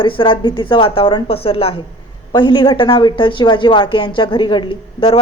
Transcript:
परिसरात भीतीचं वातावरण पसरलं आहे. पहिली घटना विठ्ठल शिवाजी वाळके यांच्या घरी घडली.